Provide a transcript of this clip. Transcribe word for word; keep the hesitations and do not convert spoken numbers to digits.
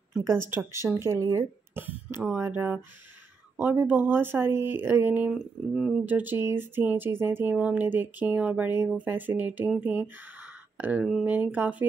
Construction के लिए। और और भी बहुत सारी यानी जो चीज़ थी चीज़ें थी वो हमने देखी और बड़ी वो फैसिनेटिंग थी। मैंने काफ़ी।